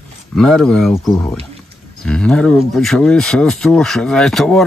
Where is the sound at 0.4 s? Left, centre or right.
Centre.